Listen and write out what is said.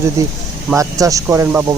যদি মাছ চাষ করেন বা।